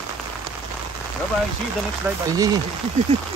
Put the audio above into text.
Bye-bye. See you the next live. Ay.